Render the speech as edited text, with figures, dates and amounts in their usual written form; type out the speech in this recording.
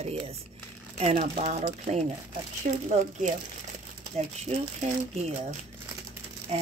Is. And a bottle cleaner. A cute little gift that you can give.